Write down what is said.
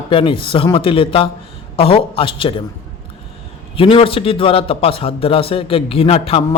આપ્યાની સહમતિ લેતા અહો આશ્ચર્યમ. યુનિવર્સિટી દ્વારા તપાસ હાથ ધરાશે કે ઘીના ઠામમાં.